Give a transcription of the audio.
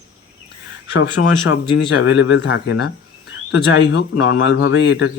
সবসময় সব জিনিস অ্যাভেলেবেল থাকে না। তো যাই হোক, নর্মালভাবেই এটাকে।